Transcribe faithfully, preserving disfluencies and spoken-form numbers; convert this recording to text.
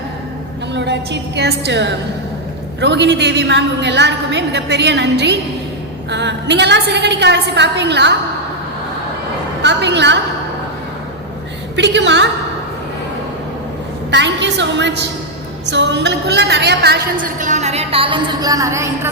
நம்மளோட chief guest Rohini தேவி ma'am, இவங்க எல்லாருக்குமே மிகப்பெரிய நன்றி. அஹ், நீங்க எல்லாம் சிறகடிக்க ஆசை பார்ப்பீங்களா? பார்ப்பீங்களா? பிடிக்குமா? Thank you so much. So உங்களுக்குள்ள நிறைய பேஷன்ஸ் இருக்கலாம், நிறைய டேலண்ட்ஸ் இருக்கலாம், நிறைய இன்ட்ரெஸ்ட்.